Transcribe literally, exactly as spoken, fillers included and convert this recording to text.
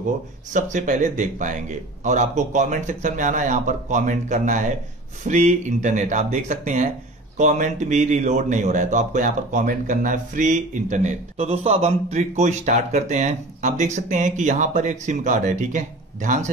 को सबसे पहले देख पाएंगे। और आपको कमेंट सेक्शन में आना है, यहाँ पर कमेंट करना है फ्री इंटरनेट। आप देख सकते हैं कमेंट भी रीलोड नहीं हो रहा है, तो आपको यहाँ पर कमेंट करना है फ्री इंटरनेट। तो दोस्तों अब हम ट्रिक को स्टार्ट करते हैं। आप देख सकते हैं कि यहाँ पर एक सिम कार्ड है, ठीक है, ध्यान से।